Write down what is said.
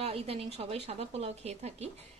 ইদানিং সবাই সাদা পোলাও খেয়ে থাকি।